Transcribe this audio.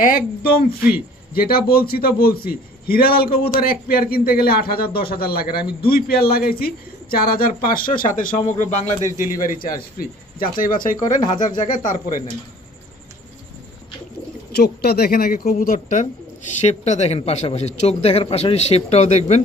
একদম ফ্রি। যেটা বলছি তো বলছি। হিরালাল কবুতর এক পেয়ার কিনতে গেলে 8,000 10,000 লাগে, আমি দুই পেয়ার লাগাইছি 4,500, সাথে সমগ্র বাংলাদেশ delivery charge free. যাচাই বাছাই করেন হাজার জায়গায়, তারপরে নেন। চোখটা দেখেন আগে কবুতরটার শেপটা দেখেন, পাশাপাশি চোখ দেখার পাশাপাশি শেপটাও দেখবেন।